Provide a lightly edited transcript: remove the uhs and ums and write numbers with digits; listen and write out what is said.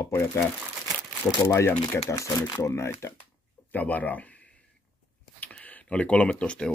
Halpoja tää koko läjä, mikä tässä nyt on näitä tavaraa. Ne oli 13.